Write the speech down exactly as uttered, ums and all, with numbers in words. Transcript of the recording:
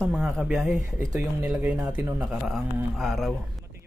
Mga kabiyahe, ito yung nilagay natin noong nakaraang araw.